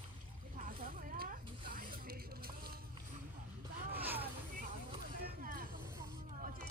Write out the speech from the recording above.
你爬上去啦！唔得，你爬上去先啊！